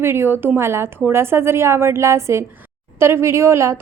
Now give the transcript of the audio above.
Video तुम्हाला थोडासा जरी आवडला असेल तर व्हिडिओला.